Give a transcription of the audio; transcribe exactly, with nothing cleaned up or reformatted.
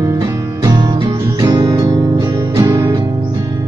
(no speech)